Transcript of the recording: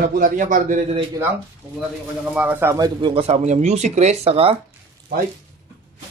Na po natin yan para dire-diretso lang. Huwag po natin yung kanyang mga kasama. Ito po yung kasama niya, music rest, saka mic.